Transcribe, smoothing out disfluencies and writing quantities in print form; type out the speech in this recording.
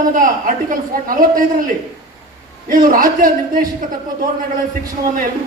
Article 45ರಲ್ಲಿ ಏನು ರಾಜ್ಯ ನಿರ್ದೇಶಕ ತತ್ವ ಧೋರಣೆಗಳ ಶಿಕ್ಷಣವನ್ನು ಎಲ್ಲರಿಗೂ.